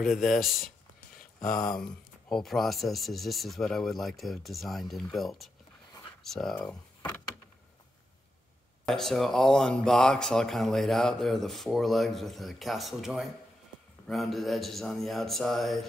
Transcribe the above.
To this whole process is this is what I would like to have designed and built. So all unboxed, all kind of laid out. There are the four legs with a castle joint, rounded edges on the outside.